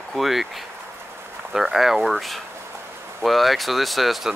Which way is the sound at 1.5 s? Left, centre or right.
Centre.